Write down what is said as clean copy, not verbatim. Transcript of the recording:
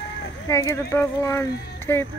Can I get a bubble on tape?